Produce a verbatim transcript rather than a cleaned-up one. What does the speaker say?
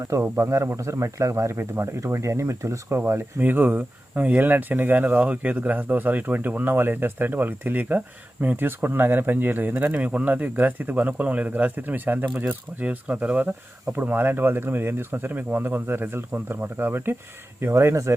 తో బంగారం పుట్టిన సరే మట్టిలాగా మారిపోయింది అన్నమాట. ఇటువంటివన్నీ మీరు తెలుసుకోవాలి. మీకు ఏలినాటి శని కానీ రాహు కేతు గ్రహ దోషాలు ఇటువంటి ఉన్న వాళ్ళు ఏం చేస్తారంటే వాళ్ళకి తెలియక మేము తీసుకుంటున్నా కానీ పని చేయలేదు. ఎందుకంటే మీకు ఉన్నది గ్రహస్థితికి అనుకూలం లేదు. గ్రహస్థితిని మీరు శాంతింప చేసుకో చేసుకున్న తర్వాత అప్పుడు మాలాంటి వాళ్ళ దగ్గర మీరు ఏం తీసుకున్నా సరే మీకు వంద కొంత రిజల్ట్ పొందుతారు అన్నమాట. కాబట్టి ఎవరైనా సరే.